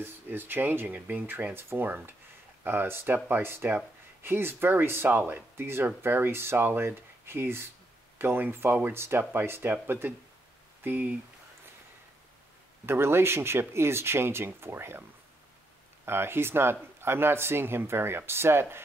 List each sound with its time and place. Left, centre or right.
0.0 s speech: right
12.8 s speech: right
16.1 s speech: right